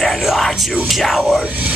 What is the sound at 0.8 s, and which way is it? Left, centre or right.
Whispering, centre.